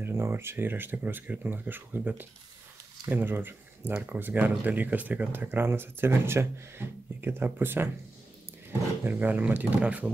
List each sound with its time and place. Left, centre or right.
0.0 s speech: right
9.0 s speech: right